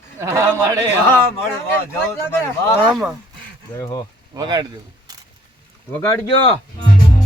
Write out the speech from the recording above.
હા માડે. હા મારે વાહ, જાઓ તમારી વાહ. જય હો. વગાડજો. વગાડજો.